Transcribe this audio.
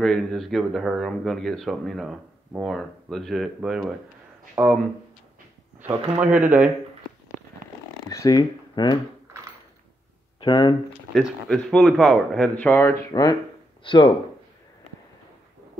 And just give it to her. I'm gonna get something, you know, more legit. But anyway, so I come out here today. You see, right? Turn. It's fully powered. I had to charge, right? So.